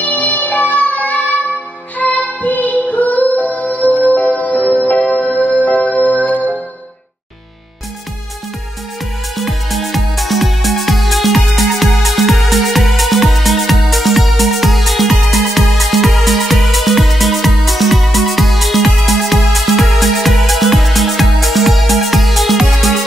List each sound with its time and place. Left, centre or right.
0.0 s music: left
9.4 s music: centre